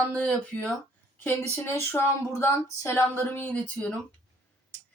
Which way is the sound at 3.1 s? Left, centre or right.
Left.